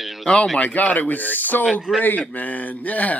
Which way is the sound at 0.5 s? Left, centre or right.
Left.